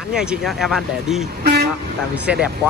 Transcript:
Nha anh chị nhá, em ăn để đi. Đó, tại vì xe đẹp quá.